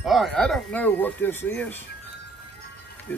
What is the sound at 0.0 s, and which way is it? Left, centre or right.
Speech, centre.